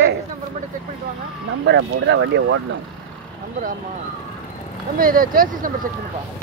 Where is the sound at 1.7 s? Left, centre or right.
Right.